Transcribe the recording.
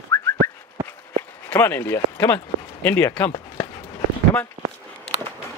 Come on, India. Come on. India, come. Come on.